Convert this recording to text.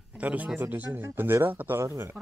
Kita harus foto di sini. Bendera atau enggak?